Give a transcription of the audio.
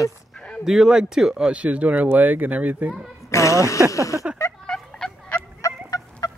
Do your leg too. Oh, she was doing her leg and everything.